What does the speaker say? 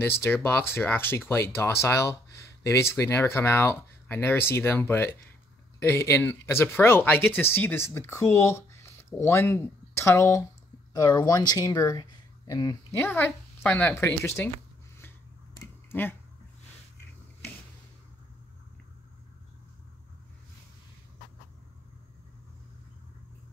This dirt box, they're actually quite docile. They basically never come out. I never see them, but as a pro, I get to see the cool one tunnel or one chamber, and yeah, I find that pretty interesting. Yeah.